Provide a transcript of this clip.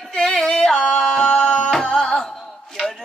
때야.